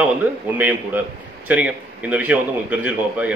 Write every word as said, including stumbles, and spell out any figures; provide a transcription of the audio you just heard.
வந்து உண்மையும் கூட. சரிங்க, இந்த விஷயம் வந்து உங்களுக்கு தெரிஞ்சிருக்கும். அப்போ.